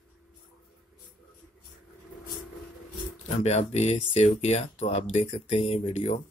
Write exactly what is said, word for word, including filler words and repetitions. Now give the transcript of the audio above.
अभी आप ये सेव किया तो आप देख सकते हैं ये वीडियो।